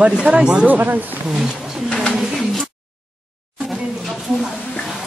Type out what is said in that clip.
마리 살아있어. 살아있어.